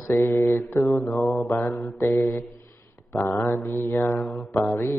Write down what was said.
เสตุโน ภันเต ปานิยังปริ